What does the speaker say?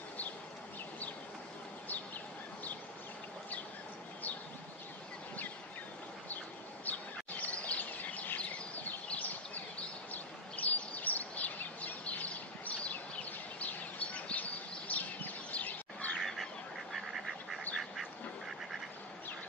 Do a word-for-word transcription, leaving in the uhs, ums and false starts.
(no speech)